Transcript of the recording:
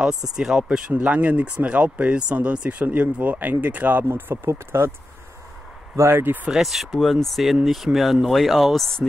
Aus, dass die Raupe schon lange nichts mehr Raupe ist, sondern sich schon irgendwo eingegraben und verpuppt hat, weil die Fressspuren sehen nicht mehr neu aus,